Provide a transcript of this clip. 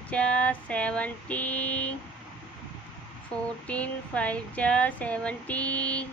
जा 70, 14 5 जा 70।